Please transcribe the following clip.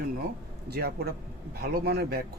জন্য যে আপুরা ভালো মানের ব্যাগ।